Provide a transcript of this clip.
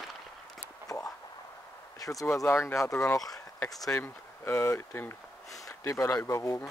Boah. Ich würde sogar sagen, der hat sogar noch extrem den Debeler überwogen.